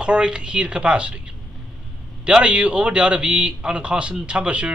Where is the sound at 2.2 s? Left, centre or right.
Right.